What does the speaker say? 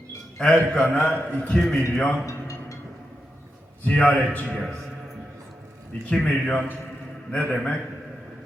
Erkan'a 2 milyon ziyaretçi gelsin. 2 milyon ne demek?